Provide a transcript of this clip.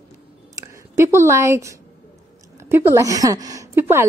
People are.